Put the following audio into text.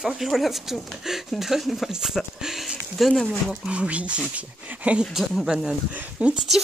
Faut que je relève tout. Donne-moi ça. Donne à maman. Oui, c'est bien. Donne banane. Mais tu